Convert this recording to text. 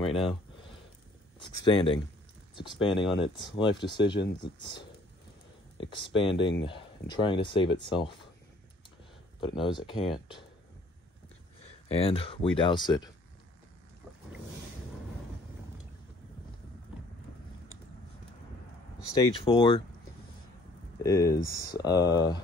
Right now, it's expanding. It's expanding on its life decisions. It's expanding and trying to save itself, but it knows it can't. And we douse it. Stage 4 is